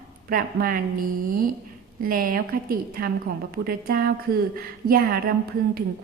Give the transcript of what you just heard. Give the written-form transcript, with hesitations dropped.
ประมาณนี้ แล้วคติธรรมของพระพุทธเจ้าคือ อย่ารำพึงถึง